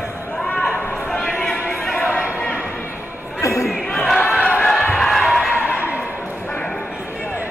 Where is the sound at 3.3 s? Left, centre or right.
Left.